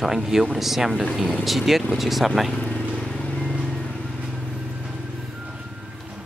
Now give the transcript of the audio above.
Cho anh Hiếu có thể xem được hình ảnh chi tiết của chiếc sạp này.